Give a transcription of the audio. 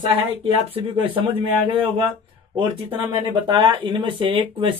है कि आप सभी को समझ में आ गया होगा और जितना मैंने बताया इनमें से एक क्वेश्चन।